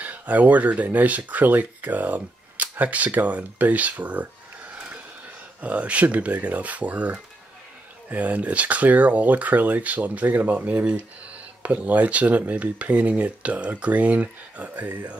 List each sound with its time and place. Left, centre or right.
0.0 s speech: right
5.6 s speech: right